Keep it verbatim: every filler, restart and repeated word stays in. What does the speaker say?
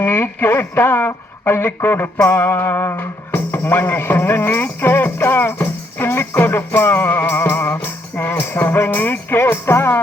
நீ கேட்டா அள்ளி கொடுப்பான், மனுஷன்னு நீ கேட்டா கிள்ளி கொடுப்பான், இயேசுவை நீ கேட்டா.